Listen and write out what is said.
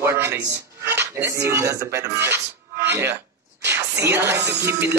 Word, please. Let's see who does the better flips. Yeah. See, I like to keep it.